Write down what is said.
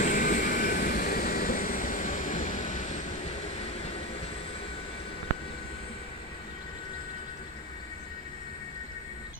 (no speech)